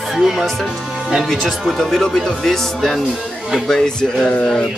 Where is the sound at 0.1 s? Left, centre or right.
Centre.